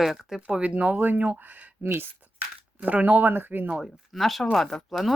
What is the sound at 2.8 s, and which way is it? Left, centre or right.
Speech, right.